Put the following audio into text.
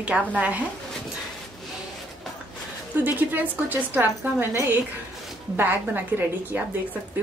क्या बनाया है। तो देखिए फ्रेंड्स, कुछ इस टाइप का मैंने एक बैग बना के रेडी किया, आप देख सकते।